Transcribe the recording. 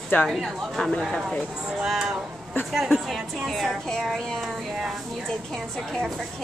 Done. How many cupcakes? Wow. It's got to be cancer care. Cancer care, yeah. Yeah. We did cancer care for kids.